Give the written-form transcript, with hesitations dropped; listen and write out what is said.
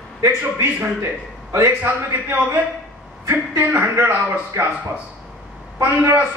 120 घंटे। और एक साल में कितने हो गए? 1500 आवर्स के आसपास, 1500।